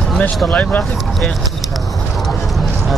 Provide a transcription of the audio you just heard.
ماشي، طلعيه براحتك. إيه.